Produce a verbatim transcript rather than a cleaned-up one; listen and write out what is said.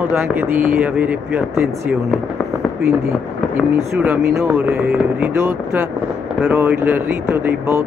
Modo anche di avere più attenzione, quindi in misura minore, ridotta, però il rito dei botti.